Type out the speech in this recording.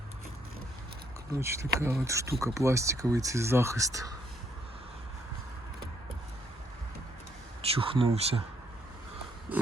Коротше, така от штука, пластиковий цей захист. Чухнувся.